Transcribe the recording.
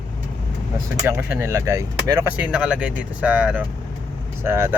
Nasadyan ko siya nilagay. Meron kasi nakalagay dito sa ano, sa.